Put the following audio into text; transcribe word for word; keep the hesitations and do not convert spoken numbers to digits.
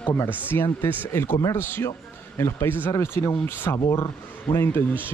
Comerciantes. El comercio en los países árabes tiene un sabor, una intención.